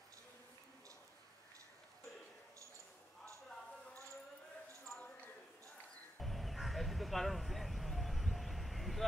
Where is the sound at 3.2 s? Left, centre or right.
Centre.